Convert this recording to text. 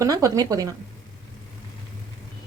కొత్తిమీర, పుదీనా.